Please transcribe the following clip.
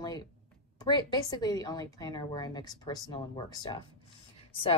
Basically the only planner where I mix personal and work stuff. So.